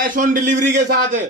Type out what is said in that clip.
Cash on delivery के साथ।